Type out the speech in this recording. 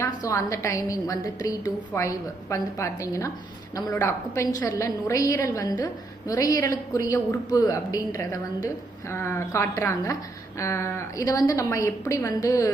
So அந்த timing வந்து 3 to 5 வந்து பார்த்தீங்கன்னா நம்மளோட அக்குபஞ்சரில் நுரையீரல் வந்து நுரையீரலுக்குரிய உறுப்பு அப்படின்றத வந்து காட்டுறாங்க. இதை வந்து நம்ம எப்படி வந்து